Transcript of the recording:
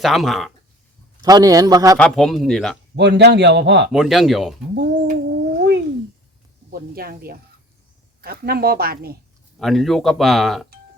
35 เท่านี้เห็นบ่ครับ ครับผมนี่ละ บนอย่างเดียววะพ่อ บนอย่างเดียว บุ้ย บนอย่างเดียว กับน้ำบ่อบาทนี่ อันนี้อยู่กับ